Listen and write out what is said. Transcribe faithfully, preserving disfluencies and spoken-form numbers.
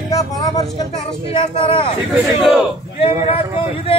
పరామర్శకెళ్తే arrest చేస్తారా? ఇదే రాజ్యం, ఇదే.